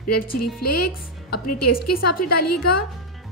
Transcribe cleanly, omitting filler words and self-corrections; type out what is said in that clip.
Red chilli flakes अपने test के हिसाब से डालिएगा।